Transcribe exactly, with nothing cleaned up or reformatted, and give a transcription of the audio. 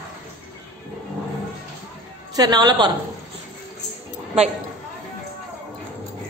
சரி, நான் உள்ள போகிறேன். பை.